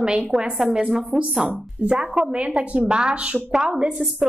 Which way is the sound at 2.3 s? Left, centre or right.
Right.